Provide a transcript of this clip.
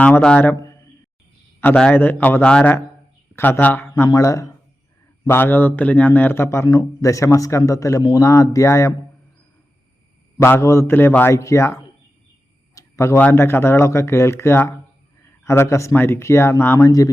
അവതാരം, അതായത് അവതാര കഥ നമ്മൾ ഭാഗവതത്തിൽ ഞാൻ നേരത്തെ പറഞ്ഞു, ദശമസ്കന്ധത്തിൽ 3-ാം അധ്യായം ഭാഗവതത്തിലെ വായിക്കുക, ഭഗവാന്റെ കഥകളൊക്കെ കേൾക്കുക, അതൊക്കെ സ്മരിക്കുക, നാമം